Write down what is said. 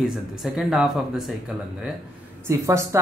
Phase ಅಂತೀವಿ. Second half of the cycle ಅಂದರೆ, C, first.